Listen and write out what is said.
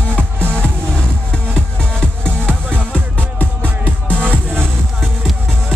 I have like 100 friends somewhere in here. My phone's dead. I can't find any of them.